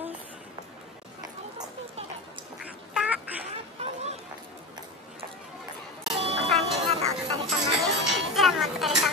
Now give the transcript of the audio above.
す。あった。お三人方お疲れ様です。こちらもお疲れ様。